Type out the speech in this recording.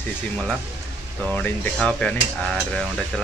ᱥᱤᱥᱤ ᱢᱚᱞᱟ᱾ ᱛᱚ ᱚᱸᱰᱮᱧ ᱫᱮᱠᱷᱟᱣ ᱟᱯᱮᱭᱟ ᱱᱤᱡ, ᱟᱨ ᱚᱸᱰᱮ ᱪᱟᱞᱟᱣ